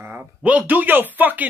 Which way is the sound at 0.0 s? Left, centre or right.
Right.